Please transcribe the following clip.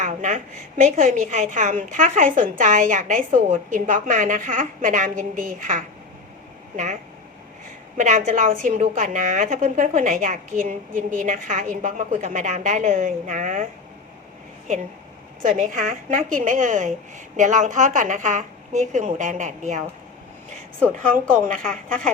นะ ไม่เคยมีใครทำถ้าใครสนใจอยากได้สูตร inbox มานะคะ มาดามยินดีค่ะ นะ มาดามจะลองชิมดูก่อนนะ ถ้าเพื่อนๆคนไหนอยากกินยินดีนะคะ inbox มาคุยกับมาดามได้เลยนะ เห็นสวยไหมคะ น่ากินไหมเอ่ย เดี๋ยวลองทอดก่อนนะคะ นี่คือหมูแดงแดดเดียว สูตรฮ่องกงนะคะ ถ้าใคร